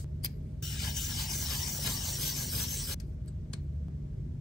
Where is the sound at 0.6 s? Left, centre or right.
Centre.